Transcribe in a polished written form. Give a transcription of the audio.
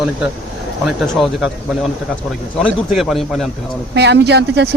অনেকটা সহজে কাজ, মানে অনেকটা কাজ করা গিয়েছে। অনেক দূর থেকে পানি আনতে হয়েছে। ভাই, আমি জানতে চাচ্ছি।